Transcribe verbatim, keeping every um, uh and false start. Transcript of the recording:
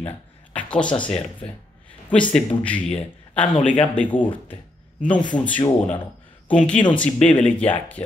A cosa serve? Queste bugie hanno le gambe corte, non funzionano. Con chi non si beve le chiacchiere.